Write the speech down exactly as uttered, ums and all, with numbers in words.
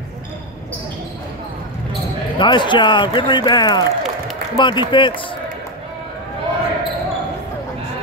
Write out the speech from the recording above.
Nice job. Good rebound. Come on, defense.